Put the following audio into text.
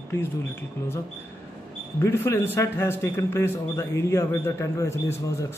Please do a little close up. Beautiful inset has taken place over the area where the tendoachilles was